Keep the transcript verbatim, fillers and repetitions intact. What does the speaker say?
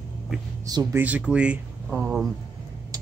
So basically, um,